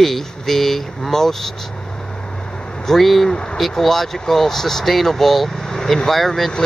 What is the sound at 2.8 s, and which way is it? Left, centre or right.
Speech, centre.